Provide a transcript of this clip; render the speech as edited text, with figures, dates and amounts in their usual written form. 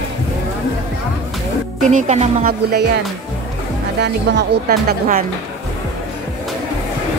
Kini ka ng mga gulayan. Nadanig mga utan daghan.